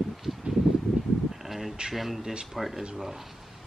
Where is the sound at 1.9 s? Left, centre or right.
Centre.